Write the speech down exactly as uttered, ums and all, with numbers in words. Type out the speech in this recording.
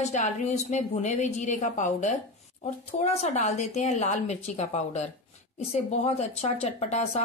डाल रही हूँ इसमें भुने हुए जीरे का पाउडर और थोड़ा सा डाल देते हैं लाल मिर्ची का पाउडर। इससे बहुत अच्छा चटपटा सा।